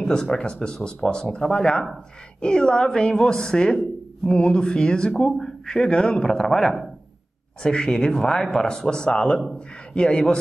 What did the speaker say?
Para que as pessoas possam trabalhar. E lá vem você, mundo físico, chegando para trabalhar. Você chega e vai para a sua sala, e aí você